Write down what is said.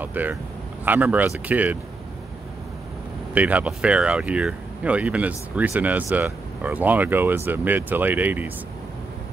Out there. I remember as a kid, they'd have a fair out here, you know, even as recent as, or as long ago as the mid to late 80s.